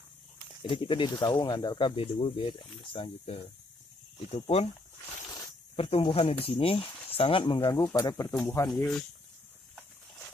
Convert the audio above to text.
Jadi kita tidak tahu mengandalkan B2, B dan selanjutnya. Itu pun pertumbuhannya di sini sangat mengganggu pada pertumbuhan ye.